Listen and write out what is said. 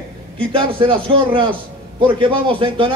Quitarse las gorras porque vamos a entonar.